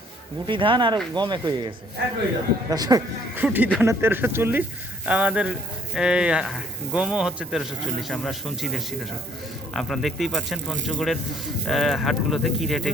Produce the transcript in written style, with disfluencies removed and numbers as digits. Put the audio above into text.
গুটি ধান আর গম এক হয়ে গেছে দর্শক। গুটি ধান 1340, আমাদের এই গমও হচ্ছে 1340। আমরা শুনছি দেখছি দর্শক, আপনারা দেখতেই পাচ্ছেন পঞ্চগড়ের হাটগুলোতে কী রেটে।